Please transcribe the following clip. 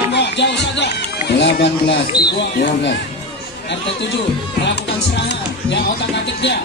Jauh saja. 18-12. RT 7 melakukan serangan. Ya, otak-atik dia.